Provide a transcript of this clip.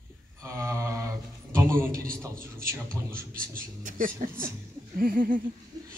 По-моему, он перестал, уже вчера понял, что бессмысленно сердиться.